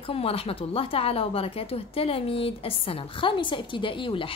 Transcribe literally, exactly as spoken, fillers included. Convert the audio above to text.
ورحمة الله تعالى وبركاته. تلاميذ السنة الخامسة ابتدائي ولا.